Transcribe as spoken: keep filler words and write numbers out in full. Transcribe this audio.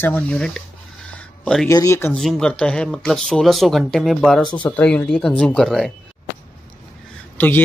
Seven unit per year ये consume करता है, मतलब सोलह सौ घंटे में बारह सौ सत्रह यूनिट ये कंज्यूम कर रहा है। तो ये।